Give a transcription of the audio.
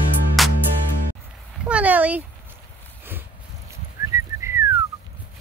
Come on, Ellie.